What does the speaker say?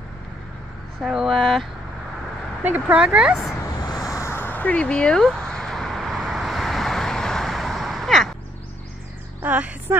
So, making progress. Pretty view. Yeah. It's not